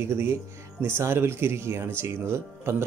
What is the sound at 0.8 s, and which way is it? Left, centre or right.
Speech, right.